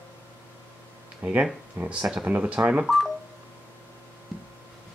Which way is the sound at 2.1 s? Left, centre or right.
Centre.